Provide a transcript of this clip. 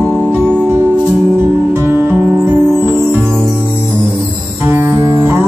(no speech)